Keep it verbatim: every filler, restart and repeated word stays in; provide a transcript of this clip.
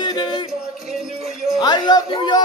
I love New York.